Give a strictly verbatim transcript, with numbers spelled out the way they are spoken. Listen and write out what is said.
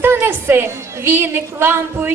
Стане все: віник, лампу.